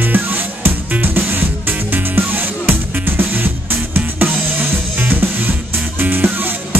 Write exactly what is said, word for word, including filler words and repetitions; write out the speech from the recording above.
(no speech)